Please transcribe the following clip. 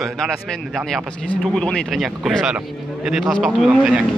Dans la semaine dernière, parce qu'il s'est tout goudronné Treignac, comme ça là. Il y a des traces partout dans Treignac.